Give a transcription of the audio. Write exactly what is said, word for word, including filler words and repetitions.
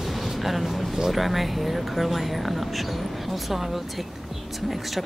I don't know, blow dry my hair, curl my hair, I'm not sure. Also, I will take some extra.